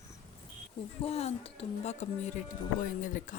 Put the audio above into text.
ಹೂವು ಅಂತೂ ತುಂಬ ಕಮ್ಮಿ ರೇಟ್. ಹೂವು ಹೆಂಗಂದರೆ.